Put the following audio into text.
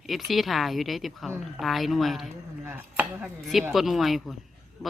FC ถ่ายอยู่ได้ติบเขาหลายหน่วย อยู่หั่นล่ะบ่ทันได้ 10 กว่าหน่วยพุ่นบ่